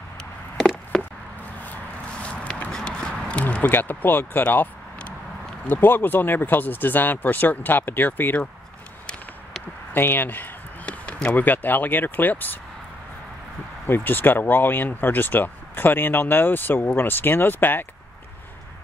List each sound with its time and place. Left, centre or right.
0.6 s a sound: centre
2.2 s a sound: centre
3.7 s speech: left
9.9 s speech: left
10.9 s speech: centre
13.8 s speech: left